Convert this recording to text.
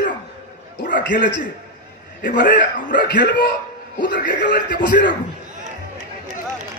ওরা খেলেছে, এবারে আমরা খেলবো, ওদেরকে গ্যালারিতে বসিয়ে রাখবো।